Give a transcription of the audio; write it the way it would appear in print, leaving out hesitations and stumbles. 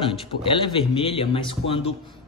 Tipo, ela é vermelha, mas quando